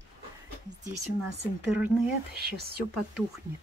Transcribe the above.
Здесь у нас интернет. Сейчас все потухнет.